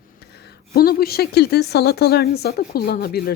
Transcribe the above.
Bunu bu şekilde salatalarınıza da kullanabilirsiniz.